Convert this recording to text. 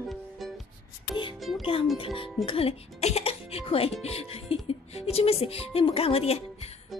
哎呀，唔好搞唔好搞，唔該你。哎呀，喂，你做咩事？你唔好搞我啲嘢。